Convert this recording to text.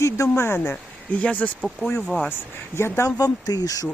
Йдіть до мене, і я заспокою вас, я дам вам тишу.